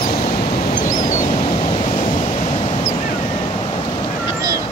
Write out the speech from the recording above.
(no speech)